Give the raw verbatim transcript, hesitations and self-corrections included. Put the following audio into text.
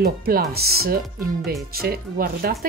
Plus invece, guardate.